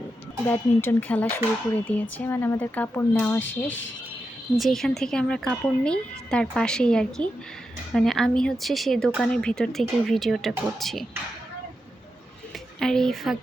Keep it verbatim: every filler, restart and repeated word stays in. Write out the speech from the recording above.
Badminton খেলা শুরু করে দিয়েছে। মানে আমাদের কাপড় নেওয়া শেষ, যেখান থেকে আমরা কাপড় নেই তার পাশেই আর কি। মানে আমি হচ্ছে সেই দোকানের ভিতর থেকেই ভিডিওটা করছি। আর এই ফাঁকে।